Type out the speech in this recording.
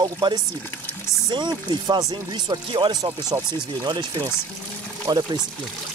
Algo parecido. Sempre fazendo isso aqui, olha só, pessoal, pra vocês verem, olha a diferença. Olha pra esse aqui.